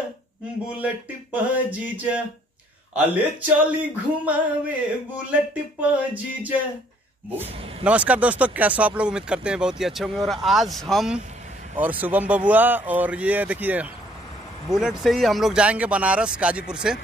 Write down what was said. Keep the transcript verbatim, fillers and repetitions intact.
Bullet पा जीजा, अले चली घुमावे बुलेट पा जीजा। नमस्कार दोस्तों, कैसे हो आप लोग? उम्मीद करते हैं बहुत ही अच्छे होंगे। और आज हम और शुभम बबुआ और ये देखिए बुलेट से ही हम लोग जाएंगे बनारस गाजीपुर से।